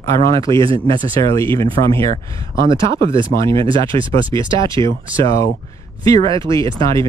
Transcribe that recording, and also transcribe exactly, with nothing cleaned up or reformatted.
Ironically, isn't necessarily even from here. On the top of this monument is actually supposed to be a statue, so theoretically it's not even